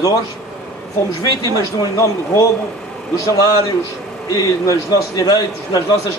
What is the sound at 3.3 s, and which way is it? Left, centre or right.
A man's voice, left.